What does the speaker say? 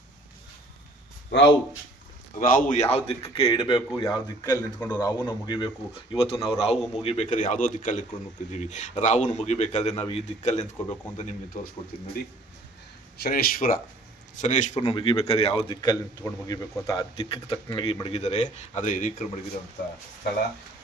ರಾವು ಯಾವ ದಿಕ್ಕಕ್ಕೆ ಇಡಬೇಕು, ಯಾವ ದಿಕ್ಕಲ್ಲಿ ನಿಂತ್ಕೊಂಡು ರಾಹುನ ಮುಗಿಬೇಕು. ಇವತ್ತು ನಾವು ರಾಹು ಮುಗಿಬೇಕಾದ್ರೆ ಯಾವುದೋ ದಿಕ್ಕಲ್ಲಿ ನಿಂತ್ಕೊಂಡು ಮುಗಿದ್ದೀವಿ. ರಾಹುನ ಮುಗಿಬೇಕಾದ್ರೆ ನಾವು ಈ ದಿಕ್ಕಲ್ಲಿ ನಿಂತ್ಕೋಬೇಕು ಅಂತ ನಿಮಗೆ ತೋರಿಸ್ಕೊಡ್ತೀನಿ ನೋಡಿ. ಶನೇಶ್ವರನ ಮುಗಿಬೇಕಾದ್ರೆ ಯಾವ ದಿಕ್ಕಲ್ಲಿ ನಿಂತ್ಕೊಂಡು ಮುಗಿಬೇಕು ಅಂತ ಆ ದಿಕ್ಕಿಗೆ ತಕ್ಕನಾಗಿ ಮಡಗಿದ್ದಾರೆ. ಆದರೆ ಹಿರೀಕರು ಮಡಗಿರೋಂಥ ಸ್ಥಳ.